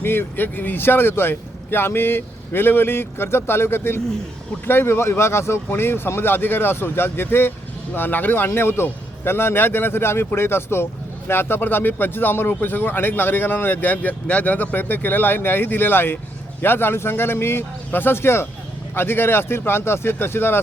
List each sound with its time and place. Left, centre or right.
0.0 s speech: left